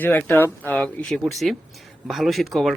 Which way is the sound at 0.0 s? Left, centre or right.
Left.